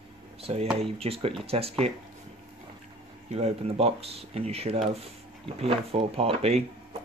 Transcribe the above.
So yeah, you've just got your test kit. You open the box and you should have your PO4 Part B.